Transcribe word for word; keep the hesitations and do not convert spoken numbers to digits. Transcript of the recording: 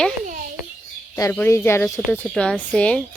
তারপরে এই যে আরো ছোট ছোট আছে।